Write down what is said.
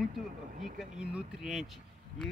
Muito rica em nutrientes. E